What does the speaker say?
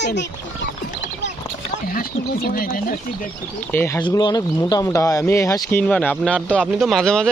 এই হাঁসগুলো অনেক মোটা মোটা হয়। আমি এই হাঁস কিনবা না, আপনার তো আপনি তো মাঝে মাঝে।